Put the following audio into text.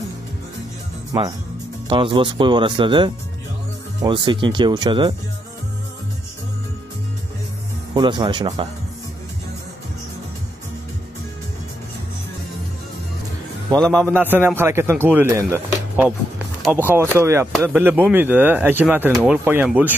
Mana tormoz bosib qo'yib yuborasizlarda, o'zi sekin kelib uchadi. Xullas mana shunaqa. Bola, mana bu narsani ham harakatini qilaveringlar endi. Xo'p, ob-havo soviyapti, bilib bo'lmaydi, akkumulyatorni o'lib qolgan bo'lishi.